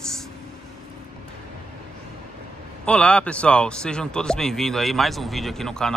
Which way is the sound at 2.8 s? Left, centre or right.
Centre.